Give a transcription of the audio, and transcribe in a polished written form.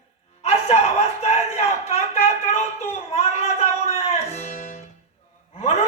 अशा अवस्थेत या काकाकडून तू मारला जाऊ नयेस म्हणून.